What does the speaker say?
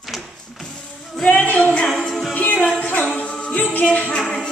Ready or not, here I come, you can't hide.